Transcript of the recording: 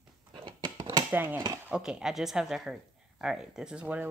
Dang it. Okay, I just have to hurry. Alright, this is what it